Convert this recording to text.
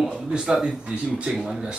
你 start 你是有种嘛？你。